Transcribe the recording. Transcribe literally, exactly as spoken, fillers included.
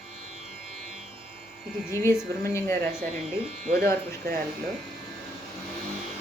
ఇది జీవీఎస్ సుబ్రహ్మణ్యం గారు రాశారండి గోదావరి పుష్కరాలలో.